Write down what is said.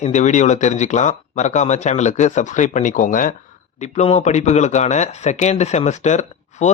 இந்த வீடியோவில் தெரிஞ்சுக்கலாம். மறக்காமல் சேனலுக்கு சப்ஸ்கிரைப் பண்ணிக்கோங்க. டிப்ளமோ படிப்புகளுக்கான செகண்ட் செமஸ்டர் 4.